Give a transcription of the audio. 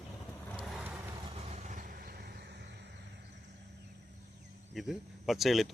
இது பச்சை இலை.